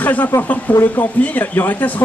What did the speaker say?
Très importante pour le camping, il y aura qu'à se